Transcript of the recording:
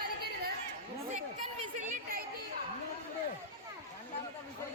Second വിസിലിൽ tight.